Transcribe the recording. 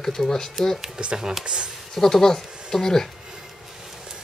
飛ばして。グスタフマックス。そこ止める。